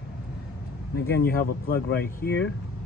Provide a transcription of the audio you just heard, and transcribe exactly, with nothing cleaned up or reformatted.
And again, you have a plug right here.